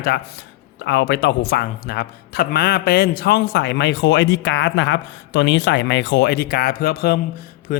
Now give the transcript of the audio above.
จะ เอาไปต่อหูฟังนะครับ ถัดมาเป็นช่องใส่ micro SD card นะครับ ตัวนี้ใส่ micro SD card เพื่อเพิ่มพื้น